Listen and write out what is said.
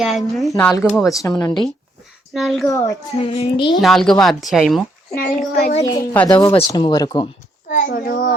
నాలుగవ వచనము నుండి. నాలుగవ వచనం నుండి. నాలుగవ అధ్యాయము. నాలుగవ అధ్యాయం. 10వ వచనము వరకు. 10వ.